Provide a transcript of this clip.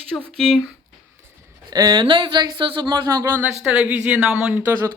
Przejściówki. No i w taki sposób można oglądać telewizję na monitorze od